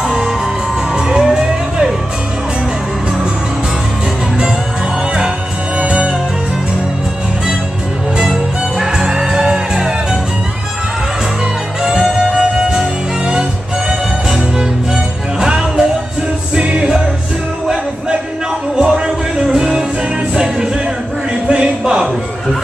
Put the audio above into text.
Yeah, baby. All right. Now I love to see her silhouette reflecting on the water with her hooks and her sinkers and her pretty pink bobbers.